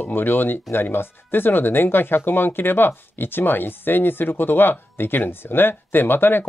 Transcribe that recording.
無料になります。ですので、年間100万切れば1万1000円にすることができるんですよね。で、またね、